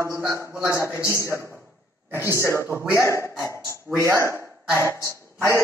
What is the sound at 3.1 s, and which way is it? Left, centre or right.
Speech, left.